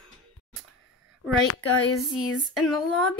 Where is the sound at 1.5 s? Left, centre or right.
Left.